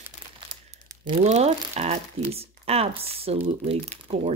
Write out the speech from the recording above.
Look at these absolutely gorgeous.